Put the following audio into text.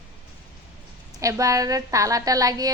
এবার তালাটা লাগিয়ে।